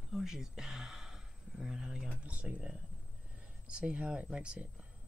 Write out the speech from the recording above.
I wish you figure out how y'all can see that. See how it makes it.